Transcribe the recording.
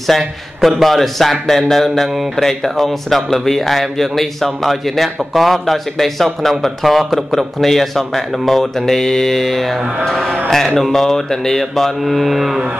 សេសពុទ្ធបរិស័ទដែលនៅនឹងព្រែកតាអង្គស្រុកល្វាឯមយើងនេះ សូមឲ្យជាអ្នកប្រកបដោយសេចក្តីសុខក្នុងពធគ្រប់គ្រប់គ្នា។ សូមអនុមោទនា អនុមោទនាបុណ្យ។